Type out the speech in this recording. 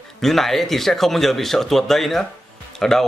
Như này ấy thì sẽ không bao giờ bị sợ tuột dây nữa. Ở đầu.